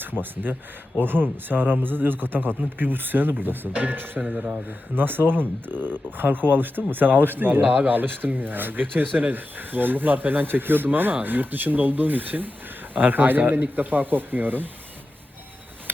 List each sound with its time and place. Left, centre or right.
0.0 s speech: right
4.4 s speech: right
4.9 s speech: right